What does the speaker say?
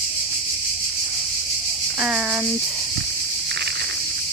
And